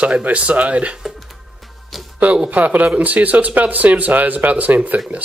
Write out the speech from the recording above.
Side by side. But we'll pop it up and see. So it's about the same size, about the same thickness.